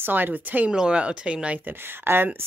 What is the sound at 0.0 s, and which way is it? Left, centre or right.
Speech, right.